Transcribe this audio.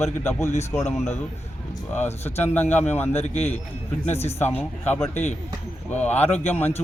ఎవరికి డబ్బులు తీసుకోవడం ఉండదు. స్వచ్ఛందంగా మేము అందరికీ ఫిట్నెస్ ఇస్తాము. కాబట్టి ఆరోగ్యం మంచి.